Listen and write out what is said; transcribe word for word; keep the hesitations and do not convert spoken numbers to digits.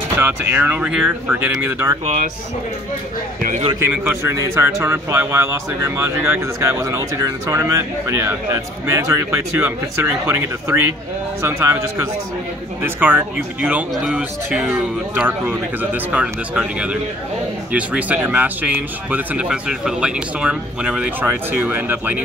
Shout out to Aaron over here for getting me the Dark Laws. You know, these would have came in clutch during the entire tournament. Probably why I lost to the Grand Madri guy, because this guy wasn't ulti during the tournament. But yeah, that's mandatory to play two. I'm considering putting it to three sometimes just because this card, you, you don't lose to Dark Ruler because of this card and this card together. You just reset your mass change, put this in defense for the Lightning Storm whenever they try to end up Lightning.